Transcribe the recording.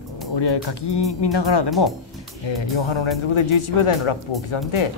折り合いかき見ながらでも、4ハロン連続で11秒台のラップを刻んで。